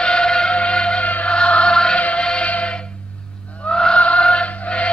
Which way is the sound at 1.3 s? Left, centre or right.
Left.